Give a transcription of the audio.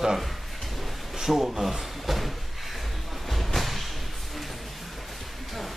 Так, что у нас?